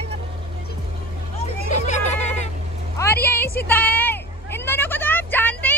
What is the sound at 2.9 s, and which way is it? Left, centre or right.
Vehicle, centre.